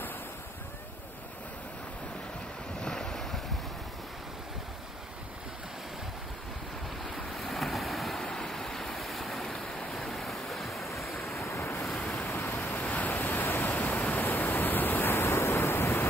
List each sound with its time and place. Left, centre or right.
2.8 s wind: centre
7.3 s waves: centre
11.2 s waves: left
12.0 s waves: left